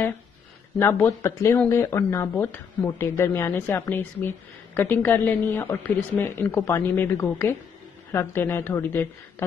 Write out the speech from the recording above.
ना बहुत पतले होंगे और ना बहुत मोटे, दरमियाने से आपने इसमें कटिंग कर लेनी है और फिर इसमें इनको पानी में भिगो के रख देना है थोड़ी देर।